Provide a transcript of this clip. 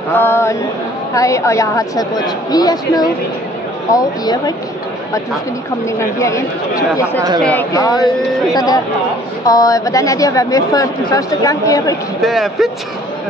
Og hej, og jeg har taget både Tobias med og Erik. Og du skal lige komme længere herind. Tobias er tilbage. Hej. Sådan der. Og hvordan er det at være med for den første gang, Erik? Det er fedt.